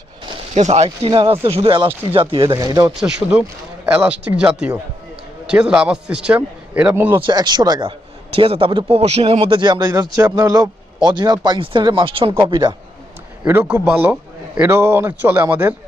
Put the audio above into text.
ঠিক আছে, আরেকটি ইনার আছে শুধু এলাস্টিক জাতীয়, দেখেন এটা হচ্ছে শুধু এলাস্টিক জাতীয়, ঠিক আছে, রাবার সিস্টেম। এটা মূল্য হচ্ছে 100 টাকা, ঠিক আছে। তারপরে প্রপোর্শনের মধ্যে যে আমরা, এটা হচ্ছে আপনার হলো অরিজিনাল পাকিস্তানের মাস্টার কপিটা, এটাও খুব ভালো, এটাও অনেক চলে আমাদের।